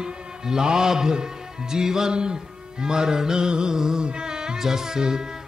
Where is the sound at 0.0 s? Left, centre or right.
Centre.